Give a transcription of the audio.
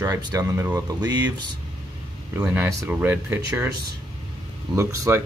Stripes down the middle of the leaves. Really nice little red pitchers. Looks like